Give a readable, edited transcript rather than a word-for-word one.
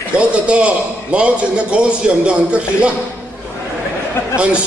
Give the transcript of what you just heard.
Calcutta mau chehna khawl siam dan ka hrilh a, an.